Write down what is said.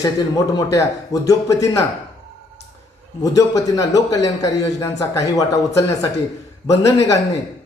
देशातील मोठमोठ्या उद्योगपतींना लोककल्याणकारी योजनांचा काही वाटा उचलण्यासाठी बंधने घालणे.